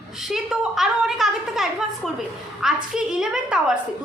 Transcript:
সে তো আরও অনেক আগের থেকে অ্যাডভান্স করবে। আজকে 11th আওয়ার্সে।